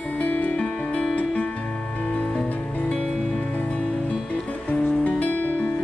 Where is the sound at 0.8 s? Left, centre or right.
Left.